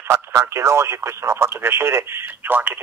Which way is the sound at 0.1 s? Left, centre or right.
Right.